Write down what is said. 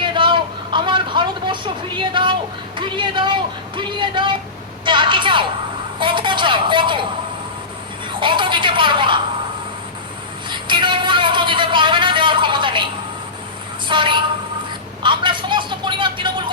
দাও, আমার ভারতবর্ষ ফিরিয়ে দাও, ফিরিয়ে দাও, ফিরিয়ে দাও। আর কি চাও? কত চাও? কত? অত দিতে পারবো না। তৃণমূল অত দিতে পারবে না, দেওয়ার ক্ষমতা নেই। সরি। আমরা সমস্ত পরিবার তৃণমূল।